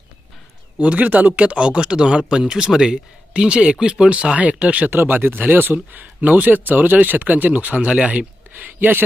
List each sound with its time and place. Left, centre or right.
0.8 s speech: right
4.9 s speech: right